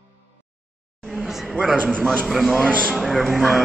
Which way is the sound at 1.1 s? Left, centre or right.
Centre.